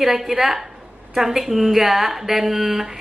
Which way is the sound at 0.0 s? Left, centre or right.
Centre.